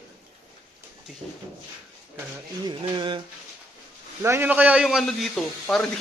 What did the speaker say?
Kain na. Lain nyo na kaya yung ano dito para hindi.